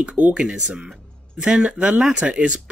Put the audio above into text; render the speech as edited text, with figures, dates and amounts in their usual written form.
Organism, then the latter is